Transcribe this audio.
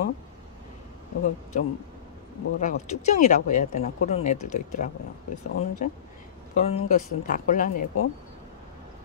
이거 좀 뭐라고 쭉정이라고 해야 되나 그런 애들도 있더라고요. 그래서 오늘은 그런 것은 다 골라내고.